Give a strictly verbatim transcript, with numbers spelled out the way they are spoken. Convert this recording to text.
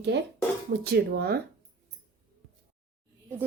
ಹೀಗೆ ಮುಚ್ಚಿಡುವ. ಇದು.